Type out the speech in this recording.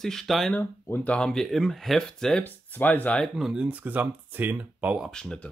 Steine und da haben wir im Heft selbst 2 Seiten und insgesamt 10 Bauabschnitte.